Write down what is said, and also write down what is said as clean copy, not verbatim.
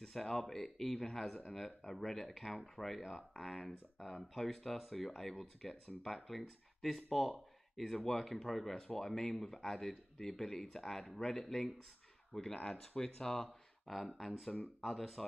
To set up. It even has a Reddit account creator and poster, so you're able to get some backlinks. This bot is a work in progress. What I mean, we've added the ability to add Reddit links. We're going to add Twitter and some other